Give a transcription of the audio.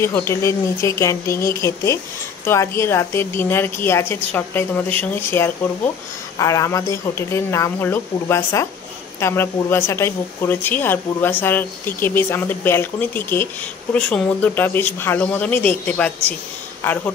হোটেলের নিচে ক্যান্টিনে খেতে। তো আজকে রাতের ডিনার কি আছে সবটাই তোমাদের সঙ্গে শেয়ার করব। আর আমাদের হোটেলের নাম হলো পূর্বাশা। তা আমরা পূর্বাশাটাই বুক করেছি। আর পূর্বাশার থেকে বেশ আমাদের ব্যালকনি থেকে পুরো সমুদ্রটা বেশ ভালো মতনই দেখতে পাচ্ছি। আর।